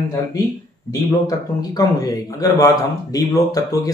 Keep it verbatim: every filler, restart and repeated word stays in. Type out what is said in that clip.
Enthalpy D block तत्वों की कम हो जाएगी। अगर बात हम डी ब्लॉक तत्वों के।